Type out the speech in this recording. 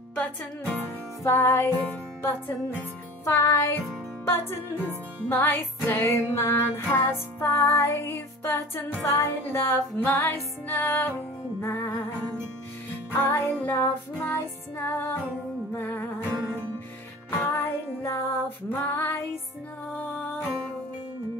Buttons, 5 buttons, 5 buttons. My snowman has 5 buttons. I love my snowman. I love my snowman. I love my snowman.